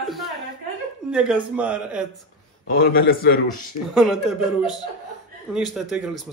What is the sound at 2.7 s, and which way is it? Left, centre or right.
Speech, left.